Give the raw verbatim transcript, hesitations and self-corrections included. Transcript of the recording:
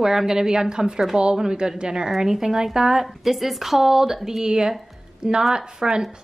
Where I'm gonna be uncomfortable when we go to dinner or anything like that. This is called the Knot Front.